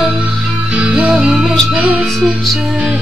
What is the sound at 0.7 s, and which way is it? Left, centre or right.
Music, centre.